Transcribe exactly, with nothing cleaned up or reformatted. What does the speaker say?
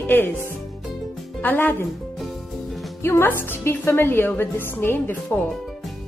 Is Aladdin. You must be familiar with this name before.